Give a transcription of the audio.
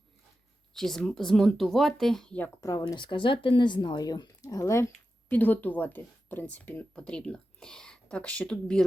Чи змонтувати, як правильно сказати, не знаю. Але підготувати, в принципі, потрібно. Так що тут.